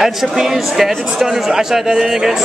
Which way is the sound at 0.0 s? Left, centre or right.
Centre.